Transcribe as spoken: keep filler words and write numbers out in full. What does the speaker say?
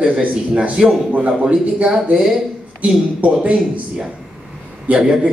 De resignación, con la política de impotencia. Y había que